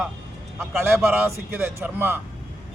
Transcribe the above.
ಆ ಕಳೆ ಬರ ಸಿಕ್ಕಿದೆ ಚರ್ಮ.